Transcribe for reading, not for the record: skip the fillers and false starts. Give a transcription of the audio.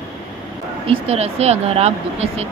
इस तरह से अगर आप दूसरे से।